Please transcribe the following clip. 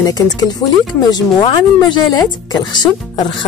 أنا كنتكلفوا ليك مجموعة من المجالات كالخشب، الرخام.